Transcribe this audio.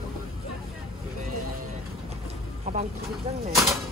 가방 두개 쪘네.